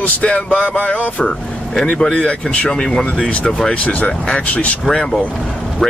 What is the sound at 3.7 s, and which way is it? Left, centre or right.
Speech, left.